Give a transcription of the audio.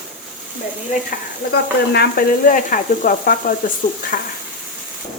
แบบนี้เลยค่ะ แล้วก็เติมน้ำไปเรื่อยๆค่ะจนกว่าฟักเราจะสุกค่ะ